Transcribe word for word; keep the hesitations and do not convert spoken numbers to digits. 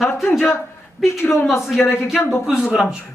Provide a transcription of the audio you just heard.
Tartınca bir kilo olması gerekirken dokuz yüz gram çıkıyor.